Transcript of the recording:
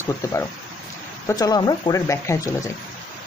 করতে পারো। তো চলো আমরা কোডের ব্যাখ্যায় চলে যাই।